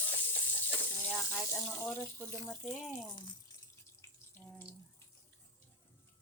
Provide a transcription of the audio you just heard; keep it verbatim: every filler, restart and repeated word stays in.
Kaya kahit anong oras po dumating. Ayan.